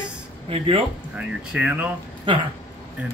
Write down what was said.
Thank you. On your channel. And